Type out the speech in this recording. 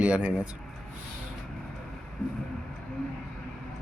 Clear হয়ে গেছে।